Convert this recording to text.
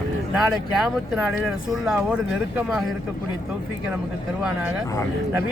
நாளை கியாமத்து நாளில் ரசூலுல்லாவோடு நெருக்கமாக இருக்கக்கூடிய தௌஃபீக்கை நமக்கு தருவானாக. நபி.